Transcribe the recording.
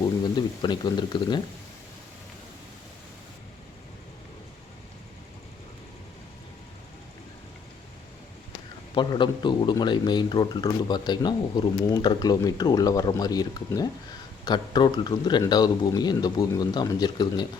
பூமி வந்து விற்பனைக்கு வந்திருக்குதுங்க. பல்லடம் டு உடுமலை மெயின் ரோட்டிலிருந்து பார்த்தீங்கன்னா ஒரு 3.5 கிலோமீட்டர் உள்ளே வர்ற மாதிரி இருக்குங்க. கட் ரோட்டிலிருந்து ரெண்டாவது பூமியை இந்த பூமி வந்து அமைஞ்சிருக்குதுங்க.